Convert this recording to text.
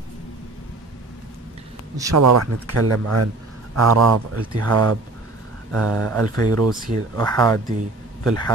إن شاء الله راح نتكلم عن أعراض التهاب الفيروسي الأحادي في الحلق.